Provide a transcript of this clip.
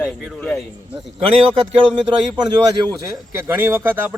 ઘણી વખત ખેડૂત મિત્રો એ પણ જોવા જેવું છે કે ઘણી વખત આપણે.